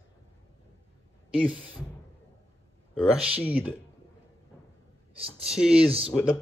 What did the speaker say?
If Rashied stays with the